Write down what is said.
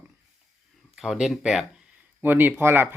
เขาเด่น8งวดนี้พ่อรัฐ